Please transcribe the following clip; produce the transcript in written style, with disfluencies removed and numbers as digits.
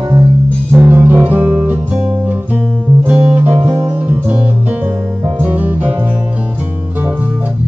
(no speech)